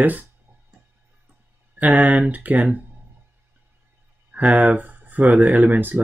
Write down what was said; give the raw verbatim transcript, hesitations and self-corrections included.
S and can have further elements like.